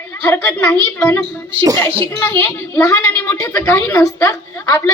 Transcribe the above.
हरकत नाही, पण शिकणं हे लहान आणि मोठ्याचं काही नसतं. आपलं.